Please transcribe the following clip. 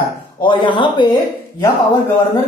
और यहाँ पे यह पावर गवर्नर।